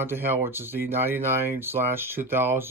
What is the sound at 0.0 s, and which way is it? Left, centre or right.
Speech, centre.